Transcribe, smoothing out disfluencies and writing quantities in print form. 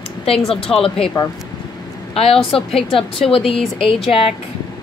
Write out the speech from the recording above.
Things of toilet paper. I also picked up two of these Ajax.